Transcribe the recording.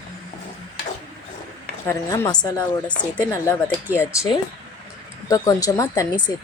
பாருங்கள், மசாலாவோட சேர்த்து நல்லா வதக்கியாச்சு. இப்போ கொஞ்சமாக தண்ணி சேர்த்து.